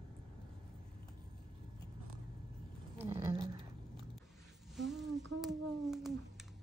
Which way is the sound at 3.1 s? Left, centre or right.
Centre.